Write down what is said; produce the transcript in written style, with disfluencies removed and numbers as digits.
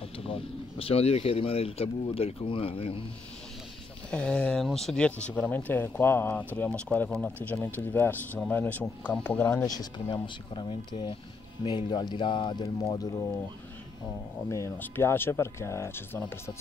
Fatto gol. Possiamo dire che rimane il tabù del comunale? Non so dirti, sicuramente qua troviamo squadre con un atteggiamento diverso, secondo me noi su un campo grande ci esprimiamo sicuramente meglio, al di là del modulo o meno. Spiace perché c'è stata una prestazione.